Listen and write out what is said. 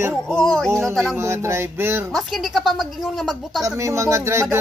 Oo, ingon talang Bongbong, may mga bongbong. Driver. Maski hindi ka pa mag-ingon nga magbutang kag Kami mga bongbong, driver.